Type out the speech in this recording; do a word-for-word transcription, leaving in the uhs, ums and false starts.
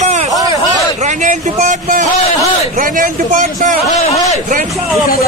Drainage department, drainage department.